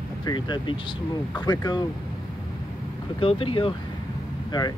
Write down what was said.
I figured that'd be just a little quicko video. All right,